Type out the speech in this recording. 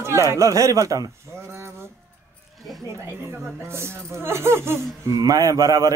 ल ल फेरि पल्टाउनु। माया बराबर।